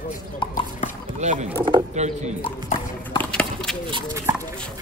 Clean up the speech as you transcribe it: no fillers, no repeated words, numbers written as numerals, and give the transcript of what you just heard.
11-13.